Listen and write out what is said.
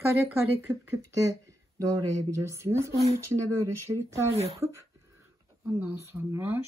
Kare kare küp küp de doğrayabilirsiniz. Onun için de böyle şeritler yapıp ondan sonra.